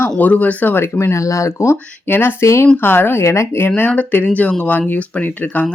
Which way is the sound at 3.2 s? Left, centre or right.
Left.